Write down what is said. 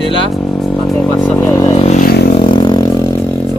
Jendela. Pakai klaksonnya udah ya.